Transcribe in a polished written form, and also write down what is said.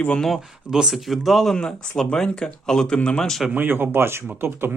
Воно досить віддалене, слабеньке, але тим не менше ми його бачимо. Тобто